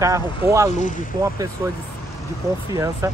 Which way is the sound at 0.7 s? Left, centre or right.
Left.